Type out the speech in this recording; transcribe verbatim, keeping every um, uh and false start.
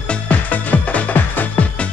(no speech)